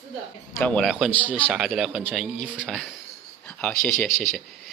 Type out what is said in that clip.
让我来混吃，小孩子来混穿衣服穿。好，谢谢谢谢。